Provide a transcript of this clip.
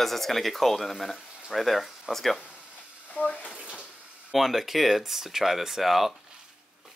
It's gonna get cold in a minute. Right there. Let's go. Want the kids to try this out.